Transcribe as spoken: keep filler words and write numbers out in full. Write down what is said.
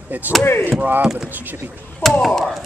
It's Three. raw, but it's chippy. Four.